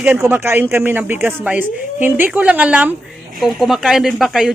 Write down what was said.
Kumakain kami ng bigas mais. Hindi ko lang alam kung kumakain din ba kayo.